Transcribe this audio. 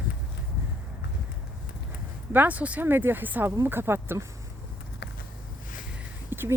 Ben sosyal medya hesabımı kapattım.